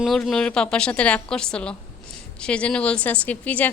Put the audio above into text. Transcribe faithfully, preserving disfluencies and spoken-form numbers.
নূর নূরের পাপার সাথে রাগ করছিল, সেই জন্য বলছে আজকে পিজা।